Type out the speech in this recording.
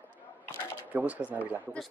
¿Qué buscas, Nabila?